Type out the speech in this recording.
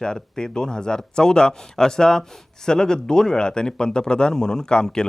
ते 2014 असा सलग दोन वेळा त्यांनी पंतप्रधान म्हणून काम केलं.